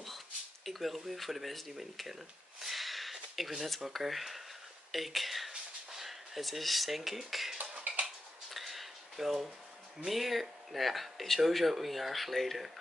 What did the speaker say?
Ik ben Robin voor de mensen die mij niet kennen. Ik ben net wakker. Het is denk ik wel meer, nou ja, sowieso een jaar geleden.